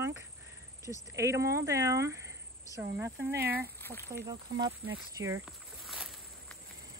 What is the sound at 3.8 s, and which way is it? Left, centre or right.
Speech, centre.